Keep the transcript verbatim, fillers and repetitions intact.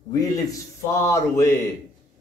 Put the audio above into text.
We live far away.